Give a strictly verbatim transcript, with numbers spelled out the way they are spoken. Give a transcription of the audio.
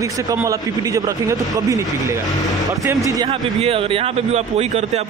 से कम वाला P P T जब रखेंगे तो कभी नहीं पिघलेगा। और सेम चीज़ यहाँ पे भी है, अगर यहाँ पे भी आप वही करते हैं, आप।